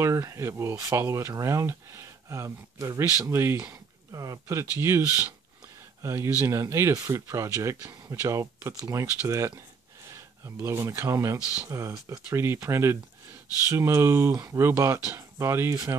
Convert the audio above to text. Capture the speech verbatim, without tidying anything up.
It will follow it around. Um, I recently uh, put it to use uh, using an Adafruit project, which I'll put the links to that uh, below in the comments. Uh, a three D printed sumo robot body found.